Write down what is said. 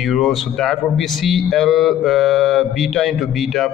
0. So that would be CL beta into beta.